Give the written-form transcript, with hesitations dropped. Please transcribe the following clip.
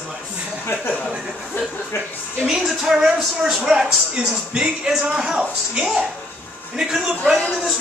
Life. It means a Tyrannosaurus Rex is as big as our house. Yeah. And it could look right into this